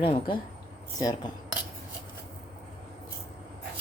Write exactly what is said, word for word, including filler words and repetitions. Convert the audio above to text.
നമുക്ക് ചേർക്കാം.